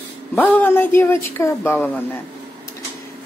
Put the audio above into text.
Балованная девочка, балованная.